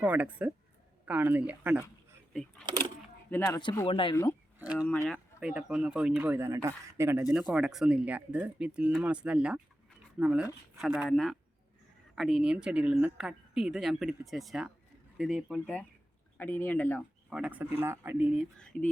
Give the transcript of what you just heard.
Codex കാണുന്നില്ല. കണ്ടോ, ഇതിന് നിറച്ച് പൂവുണ്ടായിരുന്നു. മഴ പെയ്തപ്പോൾ ഒന്ന് കൊഴിഞ്ഞു പോയതാണ് കേട്ടോ. ഇത് കണ്ടോ, ഇതിന് കോഡക്സ് ഒന്നുമില്ല. ഇത് വിത്തിൽ നിന്ന് മുളച്ചതല്ല. നമ്മൾ സാധാരണ അഡീനിയം ചെടികളിൽ നിന്ന് കട്ട് ചെയ്ത് ഞാൻ പിടിപ്പിച്ച് വെച്ച ഇതേപോലത്തെ അഡീനിയം ഉണ്ടല്ലോ, കോഡക്സൊക്കെയുള്ള അഡീനിയം. ഇത്.